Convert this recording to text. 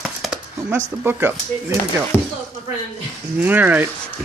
Don't mess the book up. Here we go. Close, my friend. All right.